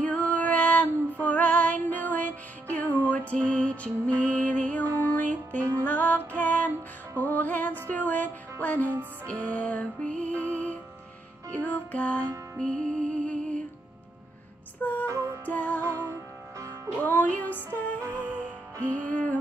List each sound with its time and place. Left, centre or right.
0.0 s female singing: centre
2.7 s music: centre
4.8 s music: right
5.1 s music: left
14.8 s music: left
15.0 s music: right
15.4 s music: centre
15.8 s music: right
17.0 s music: left
18.1 s music: centre
18.9 s music: centre